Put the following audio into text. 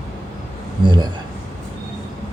นี่แหละ